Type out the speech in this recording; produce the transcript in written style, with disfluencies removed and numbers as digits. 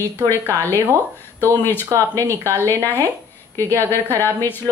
थोड़े काले हो तो वो मिर्च को आपने निकाल लेना है, क्योंकि अगर ख़राब मिर्च।